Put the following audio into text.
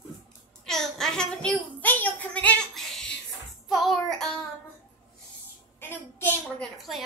I have a new video coming out for a new game we're gonna play.